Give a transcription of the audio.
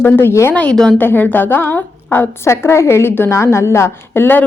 ಬಂದು ಏನ ಇದು ಅಂತ ಹೇಳಿದಾಗ ಸಕ್ಕರೆ ಹೇಳಿದ್ದು ನಾನಲ್ಲ, ಎಲ್ಲರೂ.